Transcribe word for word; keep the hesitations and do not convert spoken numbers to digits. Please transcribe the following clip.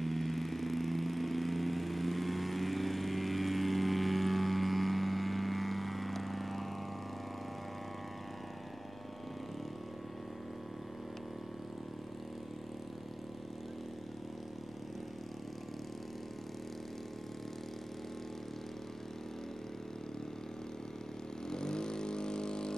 (no speech)